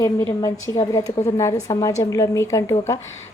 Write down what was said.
మీరు మంచిగా బ్రతుకుతున్నారు. సమాజంలో మీకంటూ ఒక.